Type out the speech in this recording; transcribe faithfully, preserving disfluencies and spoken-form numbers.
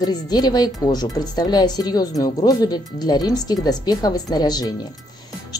Грызть дерево и кожу, представляя серьезную угрозу для римских доспехов и снаряжения.